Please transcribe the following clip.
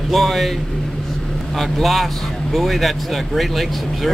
Deploy a GLOS buoy, that's the Great Lakes Observer.